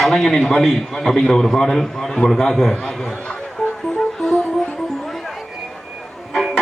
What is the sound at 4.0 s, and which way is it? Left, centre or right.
Music, centre.